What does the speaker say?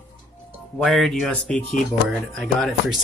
Wired USB keyboard. I got it for